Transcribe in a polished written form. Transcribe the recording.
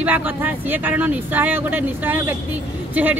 କଥା ସିଏ, କାରଣ ନିଃସହାୟ, ଗୋଟେ ନିଃସହାୟ ବ୍ୟକ୍ତି ସେ।